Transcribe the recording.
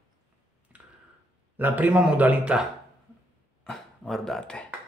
La prima modalità, guardate.